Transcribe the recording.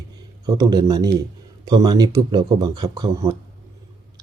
เขาต้องเดินมานี่ พอมานี่ปุ๊บเราก็บังคับเข้า hot.